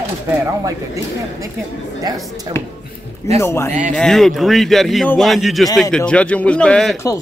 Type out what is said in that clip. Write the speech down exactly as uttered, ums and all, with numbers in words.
That was bad. I don't like that. They can't. They can't. That's terrible. You know why he mad, You agreed that he won. You just think the judging was bad?